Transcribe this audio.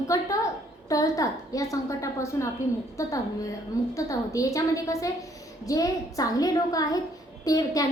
संकट टळतात, या संकटापासून आपली मुक्तता होते. याच्यामध्ये कसं आहे, जे चांगले लोक आहेत ते.